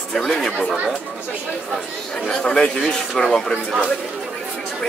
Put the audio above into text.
Объявление было, да? Не оставляйте вещи, которые вам принадлежат.